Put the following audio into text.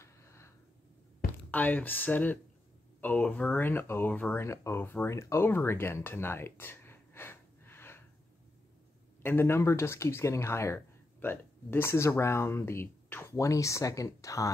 I've said it over and over and over and over again tonight. And the number just keeps getting higher. But this is around the 22nd time.